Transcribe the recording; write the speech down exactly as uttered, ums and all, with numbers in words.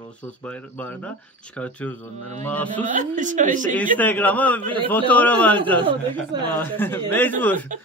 Sos Bar'da çıkartıyoruz onları mahsus. İşte Instagram'a bir fotoğraf alacağız. O da güzel, çok iyi. Mecbur.